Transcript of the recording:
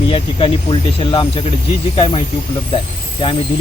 या ठिकाणी पोलीस स्टेशनला आमच्याकडे जी जी काय माहिती उपलब्ध आहे ते आम्ही दिली.